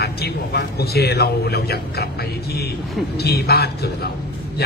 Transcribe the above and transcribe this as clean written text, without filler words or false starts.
ที่บอกว่าโอเคเราอยากกลับไปที่บ้านเกิดเรา